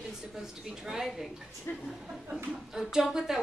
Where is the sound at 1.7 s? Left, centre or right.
Left.